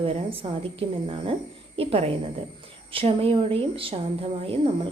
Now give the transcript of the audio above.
വരാൻ സാധിക്കുമെന്നാണ് ഈ പറയുന്നത്. ക്ഷമയോടെയും ശാന്തമായും നമ്മൾ.